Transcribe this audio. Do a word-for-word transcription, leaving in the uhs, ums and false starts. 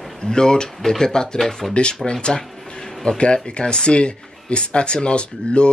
Load the paper tray for this printer. Okay, you can see it's asking us load.